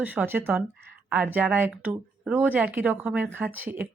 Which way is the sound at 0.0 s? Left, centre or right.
Centre.